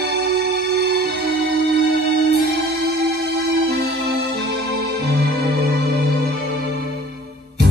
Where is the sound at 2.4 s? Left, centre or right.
Right.